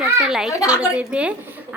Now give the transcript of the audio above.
একটা লাইক করে দেবে।